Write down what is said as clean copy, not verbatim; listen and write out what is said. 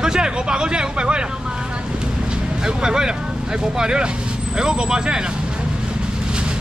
阁啥500，阁啥500块啦？哎，500块啦，哎，500了啦，哎，我500啥啦？